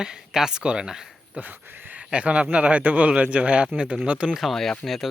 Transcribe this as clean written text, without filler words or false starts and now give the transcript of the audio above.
কাজ করে না। তো এখন আপনারা হয়তো বলবেন যে ভাই আপনি তো নতুন খামারি, আপনি এত